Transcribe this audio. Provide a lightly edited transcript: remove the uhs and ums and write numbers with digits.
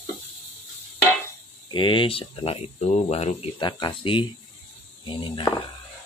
Oke, setelah itu baru kita kasih ini nah.